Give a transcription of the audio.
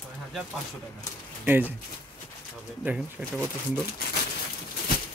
6500 টাকা। এই যে দেখেন শাড়িটা কত সুন্দর।